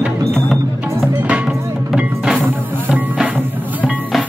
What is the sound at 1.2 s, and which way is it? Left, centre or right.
Music, centre.